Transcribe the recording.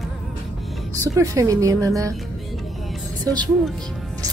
Super feminina, né? Esse é o último look.